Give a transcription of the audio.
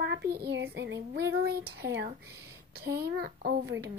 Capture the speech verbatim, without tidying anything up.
Floppy ears and a wiggly tail came over to me.